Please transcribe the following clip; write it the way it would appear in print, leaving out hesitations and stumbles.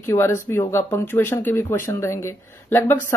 QRS भी होगा, punctuation के भी क्वेश्चन रहेंगे। लगभग।